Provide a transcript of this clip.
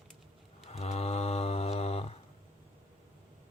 아.